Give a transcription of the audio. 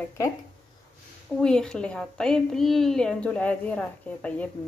هكاك ويخليها طيب. اللي عنده العادي راه كيطيب.